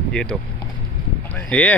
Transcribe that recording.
ये दो। ये।